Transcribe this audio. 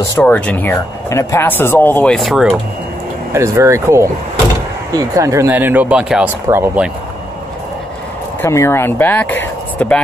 Storage in here, and it passes all the way through. That is very cool. You can kind of turn that into a bunkhouse, probably. Coming around back, it's the back.